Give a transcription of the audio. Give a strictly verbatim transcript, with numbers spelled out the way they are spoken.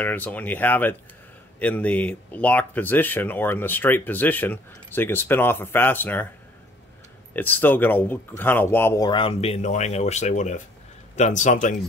So when you have it in the locked position or in the straight position, so you can spin off a fastener, it's still gonna kind of wobble around and be annoying. I wish they would have done something.